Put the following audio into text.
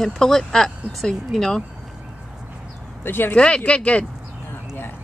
And pull it up so you know. But you have to Good, good, good. Oh, yeah.